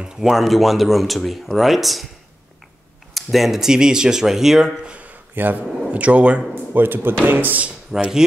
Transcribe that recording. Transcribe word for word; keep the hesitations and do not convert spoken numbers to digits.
warm you want the room to be, all right? Then the T V is just right here. We have a drawer where to put things right here.